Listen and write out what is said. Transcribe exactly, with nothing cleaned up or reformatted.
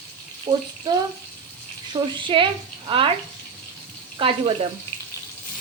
পোস্ত, সর্ষে আর কাজু বাদাম।